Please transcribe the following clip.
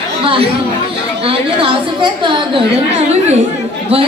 Và Như Thảo xin phép gửi đến quý vị với.